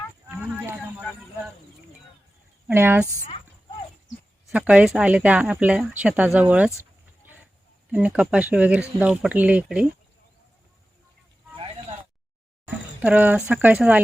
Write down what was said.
आणि आज सकाळीच आले त्या आपल्या शेताजवळच. त्यांनी कपाशी वगैरे सुद्धा उपटलेली इकडे. तर सकाळीच आले.